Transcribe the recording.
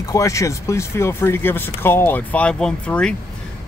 Questions, please feel free to give us a call at 513.